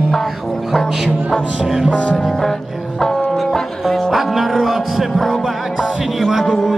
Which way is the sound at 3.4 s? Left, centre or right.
Centre.